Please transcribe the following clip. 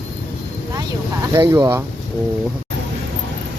ได้อยู่ค่ะ แพงอยู่เหรอ โอ้